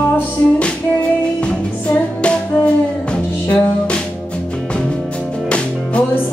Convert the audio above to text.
Suitcase and nothing to show.